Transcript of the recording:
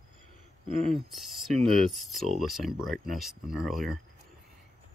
It seemed that it's still the same brightness than earlier.